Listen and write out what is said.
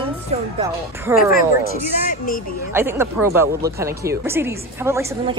Stone belt. Pearls. If I were to do that, maybe. I think the pearl belt would look kind of cute. Mercedes, how about something like